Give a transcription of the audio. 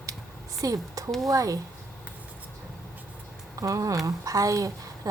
10ถ้วย ไพ่